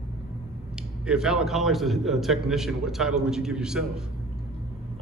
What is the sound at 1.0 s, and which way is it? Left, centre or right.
A man's voice, centre.